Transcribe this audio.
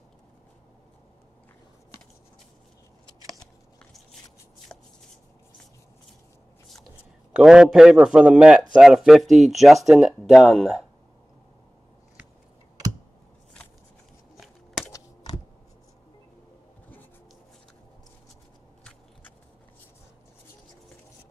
Gold paper for the Mets out of 50, Justin Dunn.